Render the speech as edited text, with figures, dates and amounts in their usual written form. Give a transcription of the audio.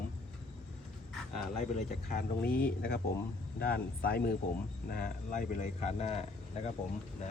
ไล่ไปเลยจากคานตรงนี้นะครับผมด้านซ้ายมือผมนะฮะไล่ไปเลยคานหน้านะครับผมนะ